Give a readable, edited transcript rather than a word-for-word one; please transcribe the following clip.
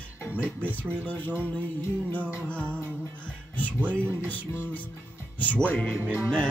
Make me thrill as only you know how. Sway me smooth, sway me now.